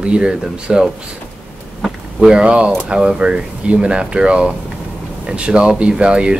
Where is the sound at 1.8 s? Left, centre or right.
Centre.